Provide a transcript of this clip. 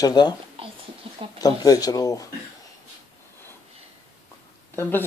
Though? I think it's Temperature off. Temperature.